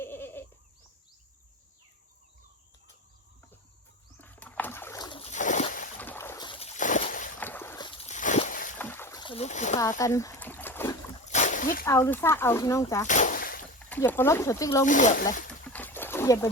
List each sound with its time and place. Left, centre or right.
0.0 s goat: centre
4.2 s boat: centre; by 5.9 s left
6.0 s boat: centre; by 7.3 s left
7.3 s boat: centre; by 8.7 s left
8.8 s boat: centre; by 9.7 s left
10.0 s trickle: centre
11.3 s splash: left
11.9 s speech: centre
13.1 s a sound: left
13.9 s speech: centre
14.8 s speech: left
15.7 s a sound: centre